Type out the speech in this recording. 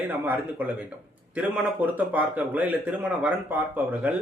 நாம் அறிந்து கொள்ள வேண்டும். திருமண பொருத்தம் பார்க்கிறவர்களோ இல்லை திருமண வரன் பார்ப்பவர்கள்.